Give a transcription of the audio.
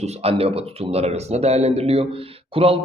Anne baba tutumlar arasında değerlendiriliyor. Kural.